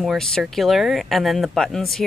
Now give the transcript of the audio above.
More circular, and then the buttons here.